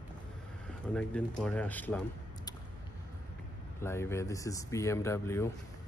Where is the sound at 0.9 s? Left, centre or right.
Centre.